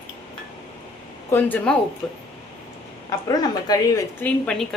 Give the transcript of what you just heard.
கொஞ்சமாக உப்பு. அப்புறம் நம்ம கழுவி க்ளீன் பண்ணி.